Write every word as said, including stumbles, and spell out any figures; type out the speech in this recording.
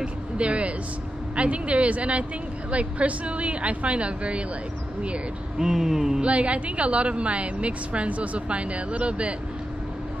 There is. I think there is, and I think, like, personally, I find that very, like, weird. Mm. Like, I think a lot of my mixed friends also find it a little bit.